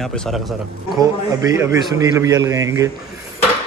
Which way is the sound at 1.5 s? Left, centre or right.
Centre.